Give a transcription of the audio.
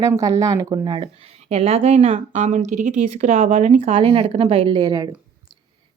కల్లా అనుకున్నాడు. ఎలాగైనా ఆమెను తిరిగి తీసుకురావాలని కాలినడకన బయలుదేరాడు.